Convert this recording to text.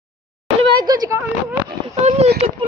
मैं कुछ काम।